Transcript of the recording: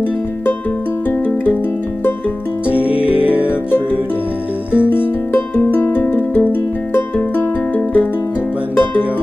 Dear Prudence, open up your